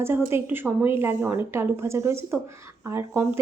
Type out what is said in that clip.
ভাজা হতে একটু সময়ই লাগে, অনেকটা আলু ভাজা রয়েছে তো, আর কম।